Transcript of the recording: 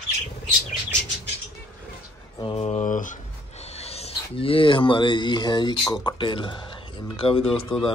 और ये हमारे जी हैं जी कॉकटेल, इनका भी दोस्तों।